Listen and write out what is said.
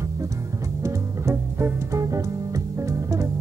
(no speech)